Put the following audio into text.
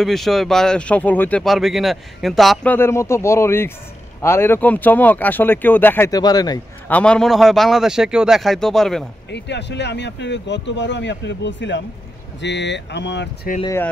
বিষয় বা সফল হইতে পারবে কিনা, কিন্তু আপনাদের মতো বড় রিস্ক আর এরকম চমক আসলে কেউ দেখাইতে পারে নাই। আমার মনে হয় বাংলাদেশে কেউ দেখাইতেও পারবে না। এইটা আসলে আমি আপনার গতবারও আমি আপনাকে বলছিলাম যে আমার ছেলে আর